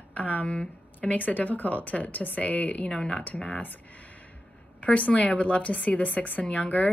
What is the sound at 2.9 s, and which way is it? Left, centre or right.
Speech, left.